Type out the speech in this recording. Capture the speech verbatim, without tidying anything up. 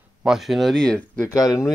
Mașinărie de care nu.